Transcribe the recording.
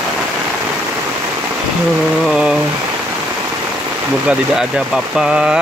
Semoga tidak ada apa-apa.